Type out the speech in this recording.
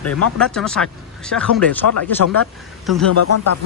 Để móc đất cho nó sạch, sẽ không để sót lại cái sống đất. Thường thường bà con tạt.